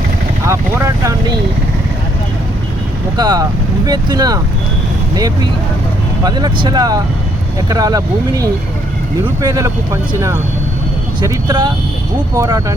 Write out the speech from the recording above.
ఆ పోరాటాన్ని ఒక ఉవ్వెత్తున లేపి 10 లక్షల ఎకరాల భూమిని నిరుపేదలకు పంచిన చరిత్ర భూ పోరాటానికి.